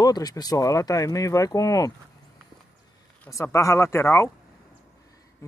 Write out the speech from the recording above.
Outras, pessoal, ela também vai com essa barra lateral.